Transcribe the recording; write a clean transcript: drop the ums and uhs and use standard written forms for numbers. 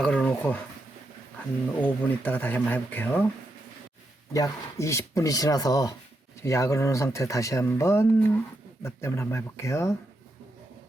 약을 놓고 한 5분 있다가 다시 한번 해볼게요. 약 20분이 지나서 약을 놓은 상태 다시 한번 납땜을 한번 해볼게요.